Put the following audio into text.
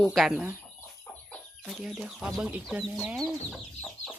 กันนะ เดี๋ยวเดี๋ยวขอเบิ่งอีกเทื่อนึงนะ